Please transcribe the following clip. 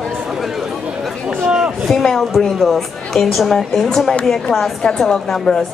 Female Brindles, intermediate class, catalog numbers.